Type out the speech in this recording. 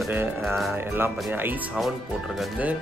எல்லாம் பார்த்தீங்கன்னா i7 போட்டிருக்கிறது.